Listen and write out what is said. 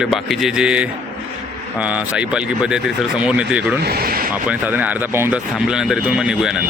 बाकीचे जे साई पालखी पदयात्री सर्व समोर नेते इकडून. आपण साधारण अर्धा पाऊण तास थांबल्यानंतर इथून मग निघूया नंतर.